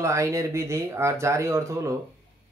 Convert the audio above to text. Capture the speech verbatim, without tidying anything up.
আইনের বিধি, আর জারি অর্থ হলো।